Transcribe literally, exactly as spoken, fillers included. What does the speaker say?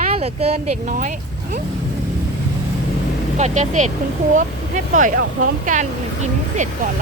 เหลือเกินเด็กน้อย ก่อนจะเสร็จคุณครูให้ปล่อยออกพร้อมกันกินให้เสร็จก่อน.